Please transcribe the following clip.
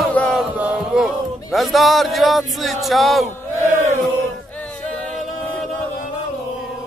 Nazdar diváci, čau.